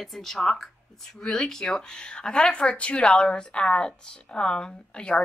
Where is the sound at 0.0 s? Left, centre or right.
Centre.